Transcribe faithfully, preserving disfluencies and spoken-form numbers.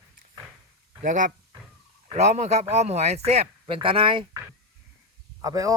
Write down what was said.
เดี๋ยวครับ ล้อมมันครับอ้อมหอยแซ่บเป็นตาไนาย เอาไปอ้อม